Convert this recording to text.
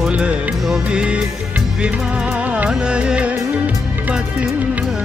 නොවී විමානයෙන් පතින්න.